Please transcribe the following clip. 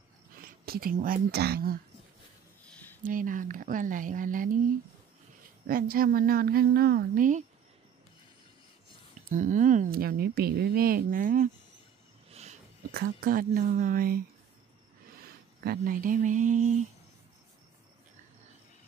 คิดถึงอ้วนจัง ไม่นอนกับอ้วนหลายวันแล้วนี่ อ้วนชอบมานอนข้างนอกนี่ เดี๋ยวนี้ปลีกวิเวกนะ ขอกอดหน่อย กอดหน่อยได้ไหม